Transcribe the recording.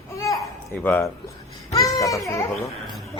এবার কেক কাটা শুরু হলো।